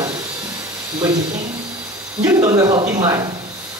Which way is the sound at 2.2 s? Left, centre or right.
Centre.